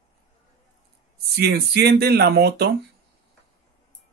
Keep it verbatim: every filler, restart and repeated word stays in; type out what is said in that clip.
Si encienden la moto.